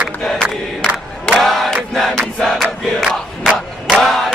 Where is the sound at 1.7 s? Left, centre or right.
Centre.